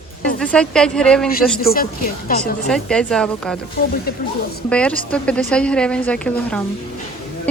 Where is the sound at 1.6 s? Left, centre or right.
Left.